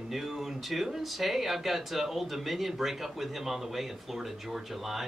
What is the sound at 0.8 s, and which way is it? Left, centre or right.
A man's voice, centre.